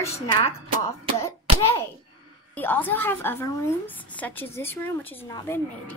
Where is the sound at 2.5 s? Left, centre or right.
Centre.